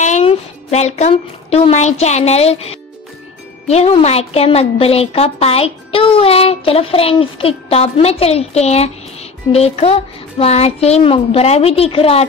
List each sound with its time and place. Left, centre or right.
0.0 s a woman's voice: left